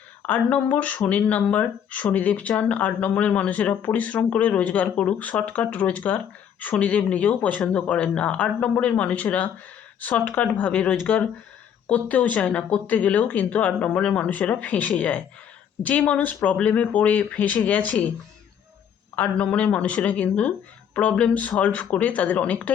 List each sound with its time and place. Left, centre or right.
0.3 s speech: left
19.1 s speech: left